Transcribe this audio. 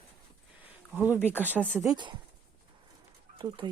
Голубіка ще сидить. Тут.